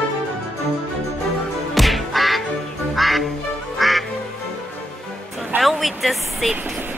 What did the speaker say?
So now we just sit.